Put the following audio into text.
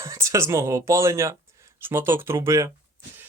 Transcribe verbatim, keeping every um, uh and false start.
Це з мого опалення, шматок труби.